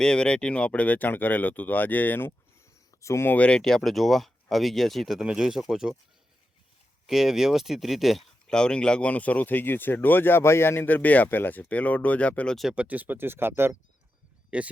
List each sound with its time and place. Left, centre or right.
0.0 s speech: centre; by 2.6 s left
3.0 s speech: left
3.2 s speech: centre
3.6 s speech: centre
7.1 s speech: centre
8.4 s speech: centre
12.7 s speech: centre
14.5 s speech: centre